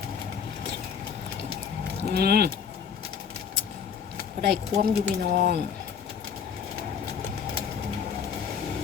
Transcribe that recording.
พอได้ความอยู่พี่น้อง